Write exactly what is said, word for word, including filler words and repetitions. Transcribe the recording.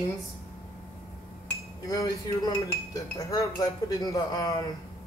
You remember, if you remember the, the, the herbs I put in the um.